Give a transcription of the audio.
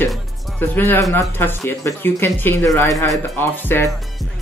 Suspension I have not touched yet, but you can change the ride height, the offset.